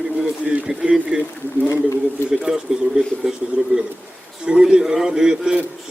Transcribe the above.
Не було цієї підтримки, нам би було б дуже тяжко зробити те, що зробили. Сьогодні радує те,